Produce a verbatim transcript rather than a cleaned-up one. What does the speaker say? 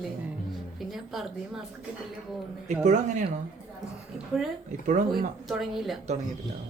പിന്നെ പർദ്ദയും മാസ്ക് ഒക്കെ ഇട്ടല്ലേ പോകുന്നത്. ഇപ്പോഴും അങ്ങനെയാണോ? ഇപ്പോഴ് ഇപ്പോഴും തുടങ്ങിയില്ല. തുടങ്ങിയിട്ടില്ല.